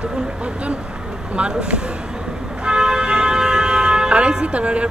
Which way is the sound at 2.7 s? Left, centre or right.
Centre.